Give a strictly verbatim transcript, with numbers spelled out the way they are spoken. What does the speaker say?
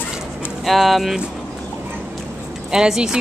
Um, and as you